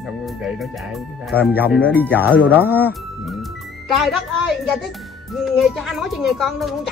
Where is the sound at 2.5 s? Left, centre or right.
Centre.